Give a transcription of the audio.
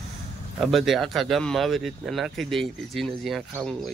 આ બધે આખા ગામમાં આવી રીતના નાખી દઈ હતી, જેને જ્યાં ખાવું હોય.